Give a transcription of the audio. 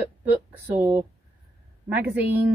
books or magazines.